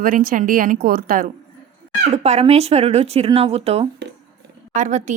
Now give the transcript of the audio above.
వివరించండి అని కోరుతారు. అప్పుడు పరమేశ్వరుడు చిరునవ్వుతో, పార్వతి.